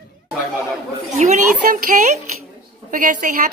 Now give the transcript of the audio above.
You want to eat some cake? We're going to say happy.